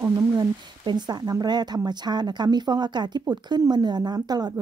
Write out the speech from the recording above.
อมน้ำเงินเป็นสระน้ำแร่ธรรมชาตินะคะ มีฟองอากาศที่ผุดขึ้นมาเหนือน้ำตลอด